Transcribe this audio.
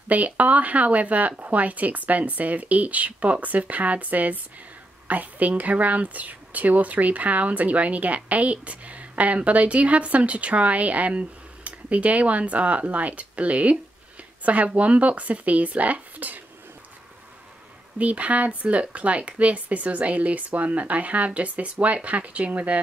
They are, however, quite expensive. Each box of pads is, I think, around £2 or £3, and you only get 8. But I do have some to try. The DayOnes are light blue. So I have one box of these left. The pads look like this. This was a loose one that I have, just this white packaging with a